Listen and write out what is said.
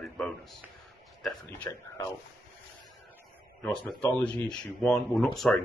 Bonus. So definitely check that out. Norse Mythology issue 1. Well, not sorry,